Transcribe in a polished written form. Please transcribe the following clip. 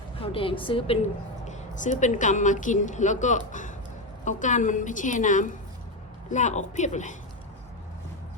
กะเพราแดงซื้อเป็นกำมากิน แล้วก็ เอาก้านมันไปแช่น้ำ รากออกเพียบเลย